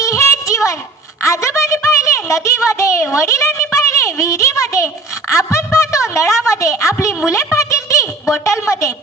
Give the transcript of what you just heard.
हेच जीवन. आजोबांनी पाहिले नदीमध्ये, वडिलांनी पाहिले विहिरीमध्ये, आपण पाहतो नळामध्ये, आपली मुले पाहतील ती बॉटलमध्ये.